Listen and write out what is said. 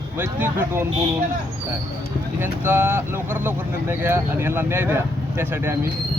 वैयक्तिक भेटून बोलून ह्यांचा लवकरात लवकर निर्णय घ्या आणि ह्यांना न्याय द्या, त्यासाठी आम्ही.